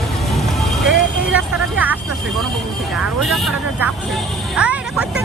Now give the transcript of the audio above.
এই রাস্তাটা দিয়ে আসতেছে গণভবন থেকে, আর ওই রাস্তাটা দিয়ে যাচ্ছে। এই, এটা কইতে।